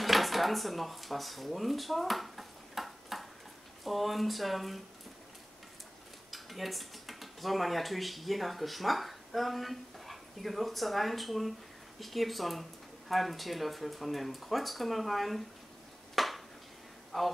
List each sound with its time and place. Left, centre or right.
0.0 s drawer open or close: centre
3.8 s speech: centre
6.3 s speech: centre
16.2 s a sound: centre
17.1 s speech: centre